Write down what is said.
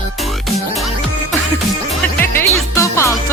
Elis top al.